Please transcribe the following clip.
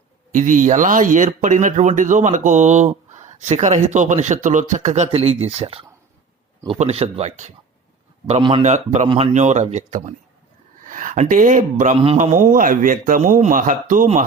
ఇది ఎలా ఏర్పడినటువంటిదో మనకు శిఖరహితోపనిషత్తులో చక్కగా తెలియజేశారు. ఉపనిషద్వాక్యం బ్రహ్మణ్యోరవ్యక్తమని. అంటే బ్రహ్మము అవ్యక్తము, మహత్తు.